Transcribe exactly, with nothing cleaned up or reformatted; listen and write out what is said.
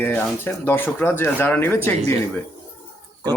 আনছে দর্শকরা, যে- যারা নেবে চেক দিয়ে নেবে।